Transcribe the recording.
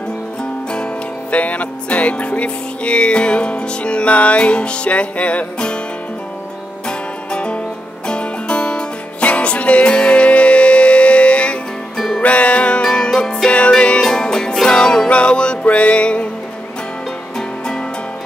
Then I take refuge in my shell. Usually, around not telling what tomorrow will bring.